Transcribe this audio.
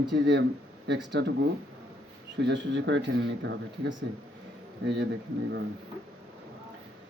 ইঞ্চি যে এক্সট্রাটুকু সোজাসুজি করে টেনে নিতে হবে, ঠিক আছে? এই যে দেখেন এইভাবে।